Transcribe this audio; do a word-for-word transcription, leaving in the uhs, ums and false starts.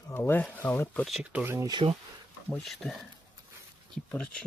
Але, але перчик теж нічого. Бачите, ті перчі.